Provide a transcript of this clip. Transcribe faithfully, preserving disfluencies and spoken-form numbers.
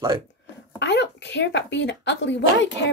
Like, I don't care about being ugly. What I care